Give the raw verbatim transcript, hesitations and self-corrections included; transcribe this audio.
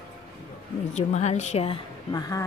Medyo mahal siya. Mahal.